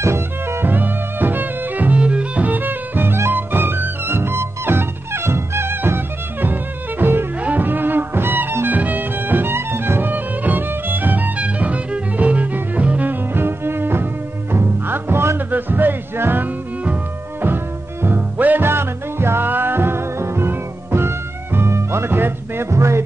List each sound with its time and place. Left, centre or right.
0.0 s music: right
0.7 s music: right
18.0 s music: right
18.6 s music: right
22.7 s music: right